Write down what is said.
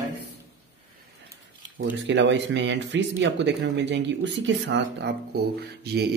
और इसके अलावा इसमें हैंड फ्रीज भी आपको देखने को मिल जाएंगी। उसी के साथ आपको ये।